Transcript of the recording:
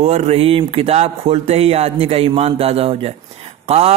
रहीम। किताब खोलते ही आदमी का ईमान ताज़ा हो जाए।